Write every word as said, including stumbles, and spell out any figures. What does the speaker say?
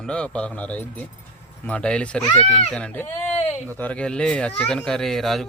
పదకొండున్నర అయింది. మా డైలీ సర్వీస్ అయితే ఇంతేనండి. ఇంకా త్వరగా వెళ్ళి ఆ చికెన్ కర్రీ రాజు.